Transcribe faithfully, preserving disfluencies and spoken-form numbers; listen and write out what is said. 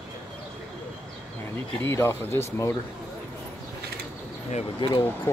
And you could eat off of this motor. You have a good old